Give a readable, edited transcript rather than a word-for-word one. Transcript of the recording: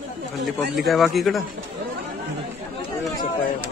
हल्ली पब्लिक आहे बाकी इकडं.